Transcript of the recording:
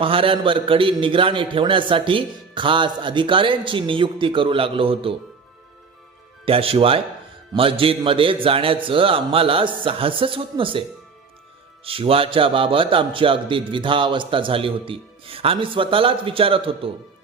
पहाऱ्यांवर कडी निगराणी ठेवण्यासाठी खास अधिकाऱ्यांची नियुक्ती करू लागलो होतो. त्याशिवाय मस्जिदमध्ये जाण्याचं आम्हाला साहसच होत नसे. शिवाच्या बाबत आमची अगदी द्विधा अवस्था झाली होती. आम्ही स्वतःलाच विचारत होतो.